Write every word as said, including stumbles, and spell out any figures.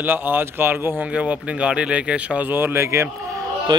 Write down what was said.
आज कार्गो होंगे वो अपनी गाड़ी लेके शाहजोर लेके। तो।